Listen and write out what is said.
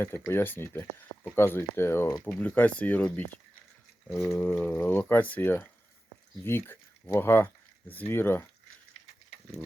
Пояснюйте, показуйте, публікації робіть. Локація, вік, вага звіра.